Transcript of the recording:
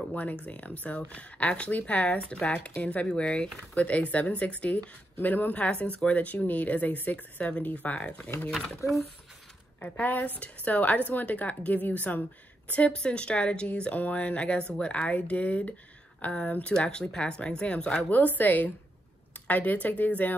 One exam. So I actually passed back in February with a 760. Minimum passing score that you need is a 675. And here's the proof. I passed. So I just wanted to give you some tips and strategies on, I guess, what I did to actually pass my exam. So I will say I did take the exam.